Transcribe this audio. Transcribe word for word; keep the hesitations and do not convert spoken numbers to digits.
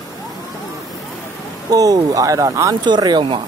Oh, aedan hancur ya mah.